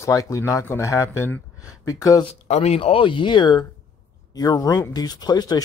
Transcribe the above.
Likely not going to happen because, I mean, all year, your room, these PlayStation